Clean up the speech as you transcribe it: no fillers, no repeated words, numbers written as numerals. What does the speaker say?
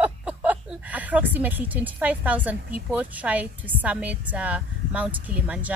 Approximately 25,000 people try to summit Mount Kilimanjaro.